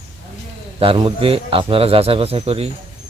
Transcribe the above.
তার মধ্যে আপনারা যাচাই বাছাই করি।